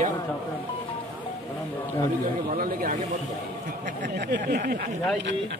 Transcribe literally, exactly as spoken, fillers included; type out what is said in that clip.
अभी करके माला लेके आगे बढ़।